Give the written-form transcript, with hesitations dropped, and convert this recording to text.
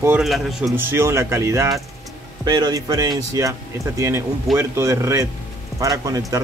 Por la resolución, la calidad, pero a diferencia, esta tiene un puerto de red para conectar.